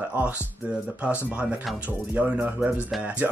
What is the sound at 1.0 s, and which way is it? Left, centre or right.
Speech, centre.